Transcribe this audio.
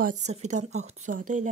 Bacısı Fidan Axtuzadə ilə.